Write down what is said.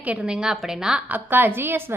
கேட்டிருந்தீங்க அப்படின்னா, அக்கா ஜிஎஸ்.